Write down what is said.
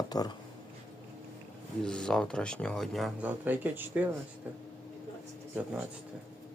Із завтрашнього дня. Завтра яке, 14? 15.